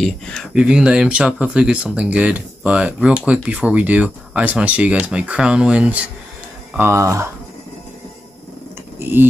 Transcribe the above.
Reviewing the item shop, hopefully get something good. But real quick before we do, I just want to show you guys my crown wins.